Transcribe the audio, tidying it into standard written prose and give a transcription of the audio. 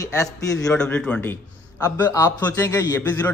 SP 0W20। अब आप सोचेंगे ये भी 0।